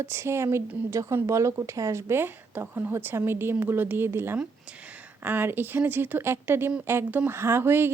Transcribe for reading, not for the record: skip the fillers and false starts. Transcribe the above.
হচ্ছে আমি যখন বলক উঠে আসবে তখন হচ্ছে আমি ডিমগুলো দিয়ে দিলাম। আর এখানে যেহেতু একটা ডিম একদম হা হয়ে।